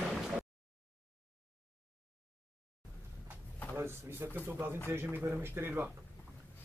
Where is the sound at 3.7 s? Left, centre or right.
Right.